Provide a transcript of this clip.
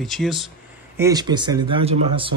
Feitiço, especialidade, amarrações.